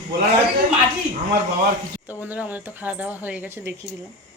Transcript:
বলার আছে আমার বাবার কিছু। তো বন্ধুরা, আমাদের তো খাওয়া দাওয়া হয়ে গেছে, দেখিয়ে দিলাম।